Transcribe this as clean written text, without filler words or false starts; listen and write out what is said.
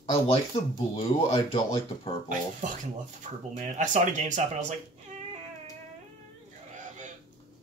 I like the blue. I don't like the purple. I fucking love the purple, man. I saw it at GameStop and I was like, gotta have it.